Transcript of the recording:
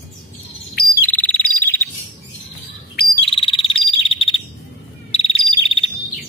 (no speech)